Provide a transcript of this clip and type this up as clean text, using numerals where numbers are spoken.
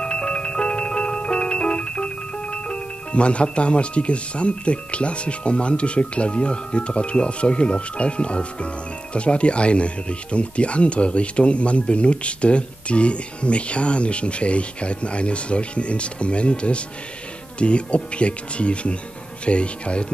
Man hat damals die gesamte klassisch-romantische Klavierliteratur auf solche Lochstreifen aufgenommen. Das war die eine Richtung. Die andere Richtung, man benutzte die mechanischen Fähigkeiten eines solchen Instrumentes, die objektiven Fähigkeiten.